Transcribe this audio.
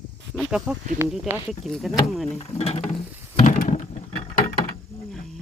มันก็พอกินอยู่เดี๋ยวเอาไปกินกันนะมื้อนี้ นี่ไง